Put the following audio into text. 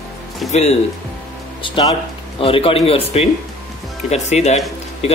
It will start recording your screen. You can see that.